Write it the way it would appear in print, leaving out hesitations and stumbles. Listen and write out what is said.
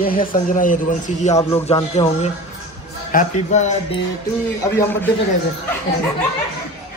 ये है संजना यदुवंशी जी, आप लोग जानते होंगे। Happy birthday to, अभी हम बर्थडे पे गए थे।